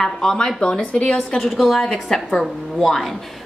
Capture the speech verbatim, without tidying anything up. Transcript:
I have all my bonus videos scheduled to go live except for one.